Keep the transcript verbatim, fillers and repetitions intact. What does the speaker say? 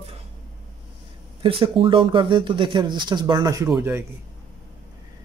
फिर से cool down कर दें तो देखें रेजिस्टेंस बढ़ना शुरू हो जाएगी।